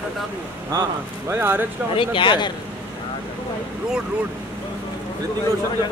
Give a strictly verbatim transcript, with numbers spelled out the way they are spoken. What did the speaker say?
हाँ हाँ भाई, आर एच का मतलब अरे क्या कर? Rude rude. Hrithik Roshan के।